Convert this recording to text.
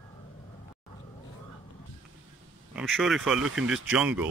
I'm sure if I look in this jungle,